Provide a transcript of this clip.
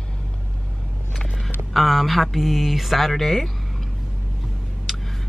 Happy Saturday.